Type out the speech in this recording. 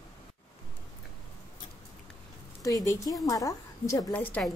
तो ये देखिए हमारा झबला स्टाइल।